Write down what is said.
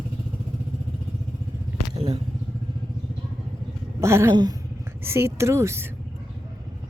Ano? Parang citrus.